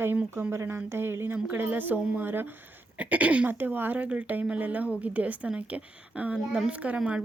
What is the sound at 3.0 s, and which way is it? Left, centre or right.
Speech, right.